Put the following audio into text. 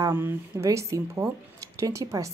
Very simple. 20%